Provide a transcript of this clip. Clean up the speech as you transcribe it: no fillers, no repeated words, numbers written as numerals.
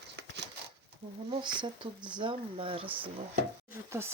Воно все тут замерзло. Та.